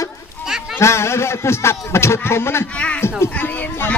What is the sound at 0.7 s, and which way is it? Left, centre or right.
A man's voice, left.